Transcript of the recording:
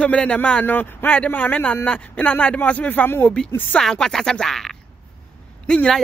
Kontomire na maa no, wɔn a yɛde maa me nana, me nana yɛde maa ɔsɛ mefa ma obi nsa nkwasi asɛm saa. Ne nyinaa.